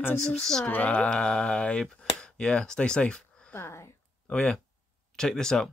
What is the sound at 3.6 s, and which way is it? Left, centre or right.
Speech, left.